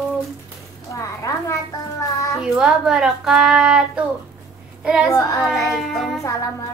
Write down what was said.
Warahmatullahi wabarakatuh. Dadah semua. Waalaikumsalam.